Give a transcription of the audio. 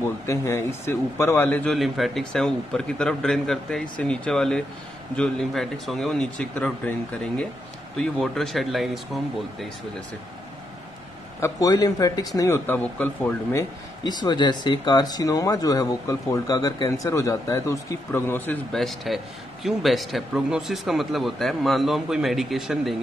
बोलते हैं। इससे ऊपर वाले जो लिम्फेटिक्स हैं वो ऊपर की तरफ ड्रेन करते हैं, इससे नीचे वाले जो लिम्फेटिक्स होंगे वो नीचे की तरफ ड्रेन करेंगे। तो ये water shed line इसको हम बोलते हैं इस वजह से। अब कोई लिम्फेटिक्स नहीं होता वोकल फोल्ड में, इस वजह से कार्सिनोमा जो है वोकल फोल्ड का अगर कैंसर हो जाता है तो उसकी प्रोग्नोसिस बेस्ट है। क्यों बेस्ट है? प्रोग्नोसिस का मतलब होता है, मान लो हम कोई मेडिकेशन देंगे।